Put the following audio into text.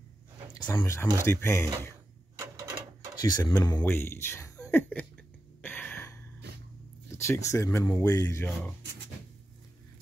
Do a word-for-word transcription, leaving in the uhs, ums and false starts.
So how much, how much they paying you? She said minimum wage. The chick said minimum wage, y'all.